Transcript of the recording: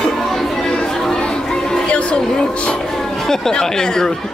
Eu sou Groot. Não, I am Groot.